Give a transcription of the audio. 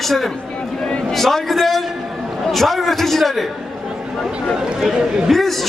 Kardeşlerim, saygıdeğer çay üreticileri, biz